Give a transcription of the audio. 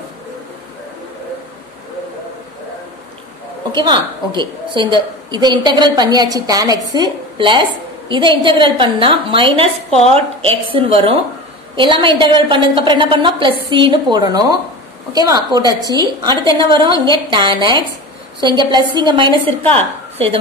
ஓகேவா? Okay. So இதை integral பண்ணியாச்சு tan x plus இதை இன்டெகிரல் பண்ணா மைனஸ் cot x வரும். எல்லாமே இன்டெகிரல் பண்ணதுக்கு அப்புறம் என்ன பண்ணா பிளஸ் c ன்னு போடணும். ஓகேவா? போட்டாச்சு. அடுத்து என்ன வரும்? இங்க tan x. So இங்க பிளஸ் இங்க மைனஸ் இருக்கா? ஸோ இதை